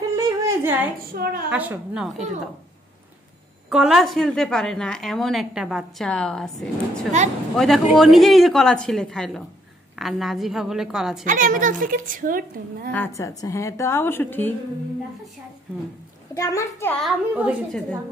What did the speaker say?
ফেললেই হয়ে যায়। আসো নাও, এটা দাও। কলা ছিলতে পারে না এমন একটা বাচ্চা আছে, বুঝছো? ওই দেখো, ও নিজে নিজে কলা ছিলে খাইলো, আর নাজিফা বলে কলা ছিলে। আরে আমি তোর থেকে ছোট না। আচ্ছা আচ্ছা, হ্যাঁ তো অবশ্য ঠিক। এটা আমার, আমি বসেছিলাম।